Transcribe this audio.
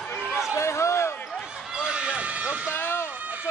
Stay home. No foul.